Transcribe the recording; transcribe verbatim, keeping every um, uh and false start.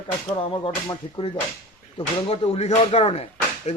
কাজ করো, আমার ঘরটা মানে ঠিক করে দাও। তো পুরান ঘরটা উলি খাওয়ার কারণে এই।